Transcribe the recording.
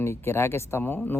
నీకు కిరాకిస్తాము, నువ్వు.